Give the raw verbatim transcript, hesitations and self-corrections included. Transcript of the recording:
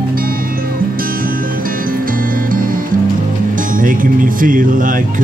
Making me feel like.